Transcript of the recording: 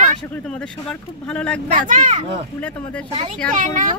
আশা করি তোমাদের সবার খুব ভালো লাগবে। আজকে খুলে তোমাদের সাথে শেয়ার করব।